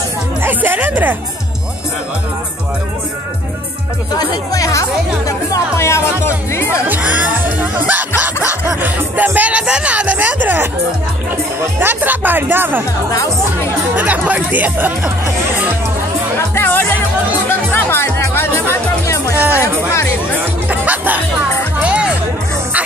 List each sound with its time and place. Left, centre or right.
0.4 s music: right
4.1 s speech: left
5.5 s music: left
7.0 s music: centre
8.8 s speech: right
11.8 s speech: right
13.9 s speech: centre
16.3 s music: left
19.3 s speech: right
20.6 s music: centre